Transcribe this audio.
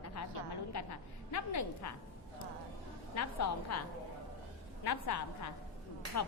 นะคะ เดี๋ยวมาลุ้นกันค่ะ นับหนึ่งค่ะ ค่ะ นับสองค่ะ นับสามค่ะขอบ